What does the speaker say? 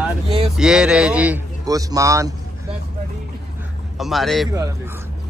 ये रहे जी उस्मान हमारे।